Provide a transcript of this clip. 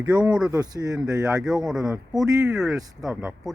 약용으로도 쓰이는데 약용으로는 뿌리를 쓴답니다.